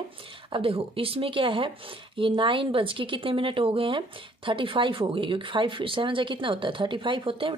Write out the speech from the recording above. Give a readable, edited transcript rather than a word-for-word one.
अब देखो इसमें क्या है, ये 9 बज के कितने मिनट हो गए हैं, 35 हो गए, क्योंकि 5 7 से कितना होता है, 35 होते हैं।